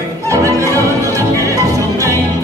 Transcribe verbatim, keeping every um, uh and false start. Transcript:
Retrato de aquellos veinte.